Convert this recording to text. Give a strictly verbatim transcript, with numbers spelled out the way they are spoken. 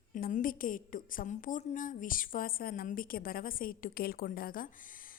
ನಂಬಿಕೆ ಇಟ್ಟು, ಸಂಪೂರ್ಣ ವಿಶ್ವಾಸ, ನಂಬಿಕೆ, ಭರವಸೆ ಇಟ್ಟು ಕೇಳಿಕೊಂಡಾಗ.